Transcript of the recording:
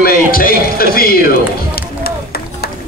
May take the field.